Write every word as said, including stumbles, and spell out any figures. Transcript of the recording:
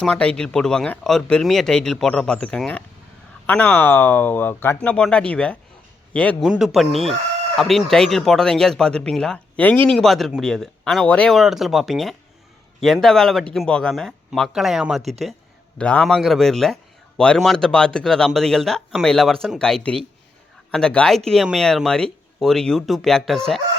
Title போடுவாங்க. அவர் பெருமையாக title போடுற பார்த்துக்கோங்க. ஆனால் கட்டின பொண்டாட்டியை ஏ குண்டு பண்ணி அப்படின்னு டைட்டில் போடுறத எங்கேயாச்சும் பார்த்துருப்பீங்களா? எங்கேயும் நீங்கள் பார்த்துருக்க முடியாது. ஆனால் ஒரே ஒரு இடத்துல பார்ப்பீங்க. எந்த வேலை வெட்டிக்கும் போகாமல் மக்களை ஏமாற்றிட்டு ட்ராமாங்கிற பேரில் வருமானத்தை பார்த்துக்கிற தம்பதிகள் தான் நம்ம இளவரசன் காயத்ரி. அந்த காயத்ரி அம்மையார் மாதிரி ஒரு யூடியூப் ஆக்டர்ஸை.